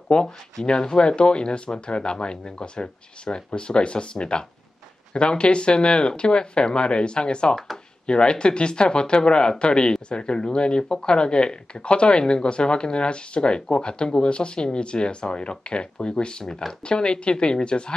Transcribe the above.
2년 후에도 enhancement가 남아 있는 것을 볼 수가 있었습니다. 그 다음 케이스는 TOF MRA 상에서 이 right distal vertebral artery에서 이렇게 lumen이 focal하게 이렇게 커져 있는 것을 확인을 하실 수가 있고, 같은 부분 소스 이미지에서 이렇게 보이고 있습니다. T1 weighted 이미지에서.